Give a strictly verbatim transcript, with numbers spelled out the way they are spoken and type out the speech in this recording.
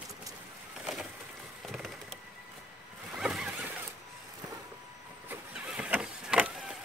(no speech)